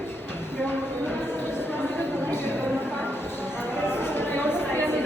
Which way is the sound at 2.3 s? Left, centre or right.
Left.